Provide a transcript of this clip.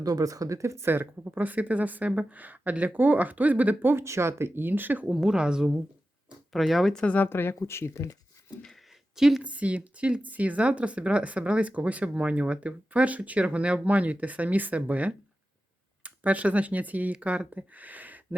Добре сходити в церкву, попросити за себе, а для кого, а хтось буде повчати інших уму-разуму. Проявиться завтра як учитель. Тільці, тільці, завтра собрались когось обманювати. В першу чергу не обманюйте самі себе. Перше значення цієї карти.